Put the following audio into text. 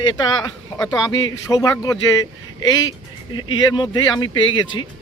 এটা হয়তো আমি সৌভাগ্য যে এই ইয়ের মধ্যেই আমি পেয়ে গেছি।